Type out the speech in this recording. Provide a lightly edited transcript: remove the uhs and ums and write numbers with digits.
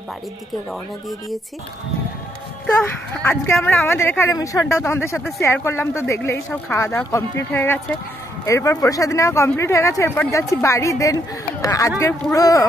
বাড়ির দিকে রওনা দিয়ে দিয়েছি। তো আজকে আমরা আমাদের এখানে মিশনটাও তোমাদের সাথে শেয়ার করলাম। তো দেখলেই সব খাওয়া দাওয়া কমপ্লিট হয়ে গেছে, এরপর প্রসাদ নেওয়া কমপ্লিট হয়ে গেছে, এরপর যাচ্ছি বাড়ি। দেন আজকের পুরো